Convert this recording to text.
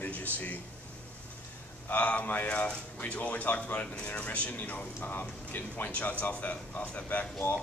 Did you see? We talked about it in the intermission. You know, getting point shots off that back wall.